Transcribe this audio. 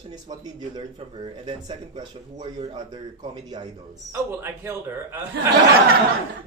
Is what did you learn from her? And then second question, who are your other comedy idols? Oh, well, I killed her.